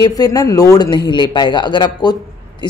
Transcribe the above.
ये फिर ना लोड नहीं ले पाएगा। अगर आपको।